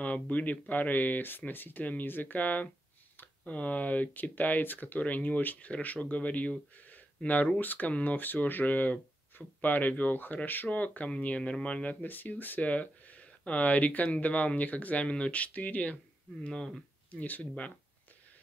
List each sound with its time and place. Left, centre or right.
0.0 s speech: left
16.4 s speech: centre
17.1 s speech: left